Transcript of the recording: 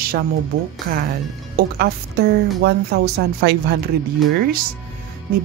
Siya mobukal. Ug after 1,500 years, ni.